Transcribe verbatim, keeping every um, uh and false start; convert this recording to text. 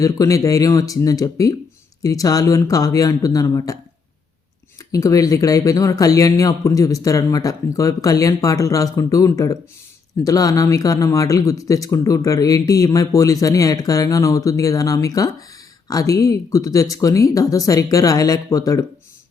ఎదుర్కొనే ధైర్యం వచ్చిందని చెప్పి ఇది చాలు అని కావ్య అంటుందన్నమాట. ఇంకా వీళ్ళది ఇక్కడ అయిపోయింది. మన కళ్యాణ్ని అప్పుని చూపిస్తారనమాట. ఇంకోవైపు కళ్యాణ్ పాటలు రాసుకుంటూ ఉంటాడు. ఇంతలో అనామిక అన్న మాటలు గుర్తు తెచ్చుకుంటూ ఉంటాడు. ఏంటి ఈ అమ్మాయి పోలీస్ అని ఏటకారంగా నవ్వుతుంది కదా అనామిక, అది గుర్తు తెచ్చుకొని దాంతో సరిగ్గా రాయలేకపోతాడు.